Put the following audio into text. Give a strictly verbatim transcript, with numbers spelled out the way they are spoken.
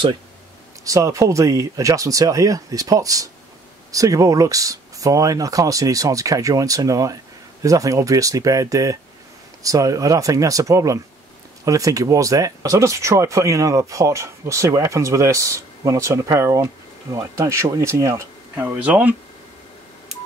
See. So I pulled the adjustments out here, these pots. Circuit board looks fine. I can't see any signs of cracked joints and like, there's nothing obviously bad there. So I don't think that's a problem. I don't think it was that. So I'll just try putting another pot. We'll see what happens with this when I turn the power on. Right, don't short anything out. Power is on.